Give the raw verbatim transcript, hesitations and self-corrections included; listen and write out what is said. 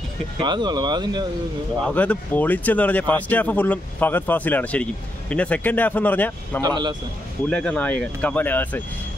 ഫഹദ് കൊള്ളാം. ഫഹദിന്റെ ഫഹദ് പൊളിച്ചെന്ന് പറഞ്ഞാൽ first half ഫുള്ളും ഫഹദ് ഫാസിലാണ് ശരിക്കും. പിന്നെ സെക്കൻഡ് ഹാഫ് എന്ന് പറഞ്ഞാൽ നമ്മളെ കമൽഹാസൻ. ഉലക നായകൻ കമൽഹാസൻ.